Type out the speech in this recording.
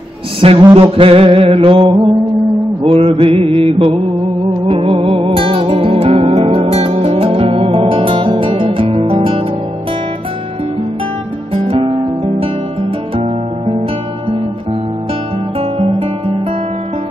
Seguro que lo olvido.